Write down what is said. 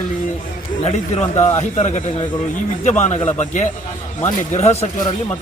ನಡೀತಿರುವಂತಹ ಅಹಿತರ ಘಟನೆಗಳು, ಈ ವಿದ್ಯಮಾನಗಳ ಬಗ್ಗೆ ಮಾನ್ಯ ಗೃಹ ಸಚಿವರಲ್ಲಿ ಮತ್ತು.